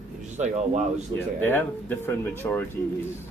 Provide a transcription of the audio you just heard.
It's just like, oh wow, it just looks like they have different maturities.